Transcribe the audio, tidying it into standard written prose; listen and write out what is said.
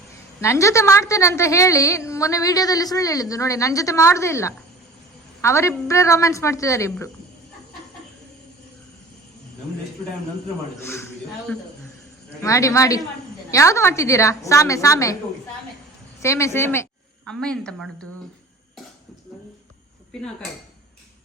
ನನ್ನ ಜೊತೆ ಮಾಡ್ತೇನೆ ಅಂತ ಹೇಳಿ ಮೊನ್ನೆ ವಿಡಿಯೋದಲ್ಲಿ ಸುಳ್ಳು ಹೇಳಿದ್ದು ನೋಡಿ, ನನ್ನ ಜೊತೆ ಮಾಡುದೇ ಇಲ್ಲ. ಅವರಿಬ್ಬರೇ ರೊಮ್ಯಾನ್ಸ್ ಮಾಡ್ತಿದ್ದಾರೆ ಇಬ್ರು. ನಮ್ದು ಎಷ್ಟು ಟೈಮ್ ನಂತರ ಮಾಡಿದ್ದೆ ವಿಡಿಯೋ. ಮಾಡಿ ಮಾಡಿ. ಯಾವ್ದು ಮಾಡ್ತಿದ್ದೀರಾ? ಸಾಮೆ ಸಾಮೆ, ಸೇಮೆ ಸೇಮೆ. ಅಮ್ಮ ಎಂತ ಮಾಡುದು? ಉಪ್ಪಿನಕಾಯಿ.